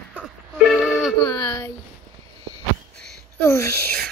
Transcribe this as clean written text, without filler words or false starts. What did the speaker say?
אוי.